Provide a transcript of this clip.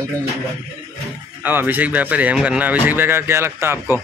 अब अभिषेक भैया पे रहम करना। अभिषेक भैया का क्या लगता है आपको?